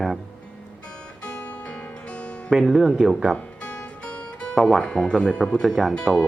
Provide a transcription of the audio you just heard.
ครับ เป็นเรื่องเกี่ยวกับ ประวัติของสมเด็จพระพุทธจารย์โต